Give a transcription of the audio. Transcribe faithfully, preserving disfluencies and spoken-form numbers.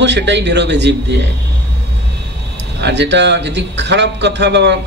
সেটাই বেরোবে জিভ দিয়ে। আর যেটা যদি খারাপ কথা বা।